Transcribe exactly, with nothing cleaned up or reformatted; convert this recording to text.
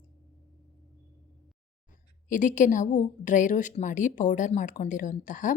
ಇದಕ್ಕೆ ನಾವು dry roast ಮಾಡಿ ಪೌಡರ್ ಮಾಡ್ಕೊಂಡಿರೋಂತಹ.